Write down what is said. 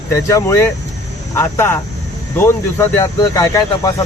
त्याच्यामुळे आता 2 दिवसात यातनं काय काय तपासात.